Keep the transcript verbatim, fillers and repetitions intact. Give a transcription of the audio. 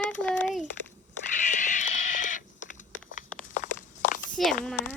ากเลย เสียงหมา